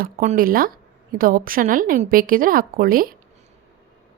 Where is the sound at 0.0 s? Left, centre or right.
Right.